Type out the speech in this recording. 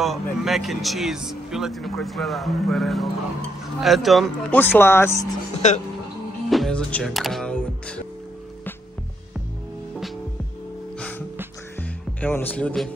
Mac and cheese, piletinu koja izgleda predobro. Eto, u slast. Za check out. Evo nas, ljudi.